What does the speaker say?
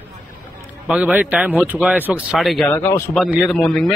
बाकी भाई टाइम हो चुका है इस वक्त 11:30 का और सुबह निकले थे मॉर्निंग में।